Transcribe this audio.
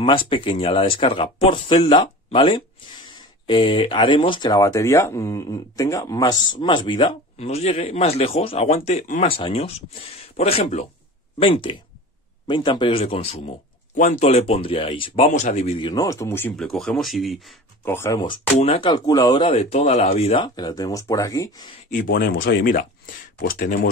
Más pequeña la descarga por celda, ¿vale? Haremos que la batería tenga más vida, nos llegue más lejos, aguante más años. Por ejemplo, 20 amperios de consumo. ¿Cuánto le pondríais? Vamos a dividir, ¿no? Esto es muy simple. Cogemos una calculadora de toda la vida, que la tenemos por aquí, y ponemos, oye, mira, pues tenemos